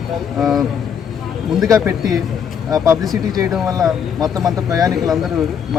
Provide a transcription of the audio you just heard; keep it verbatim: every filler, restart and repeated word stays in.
ఆ, ముందుగా పెట్టి పబ్లిసిటీ చేయడం వల్ల మొత్తం అంతా ప్రయాణికులందరూ.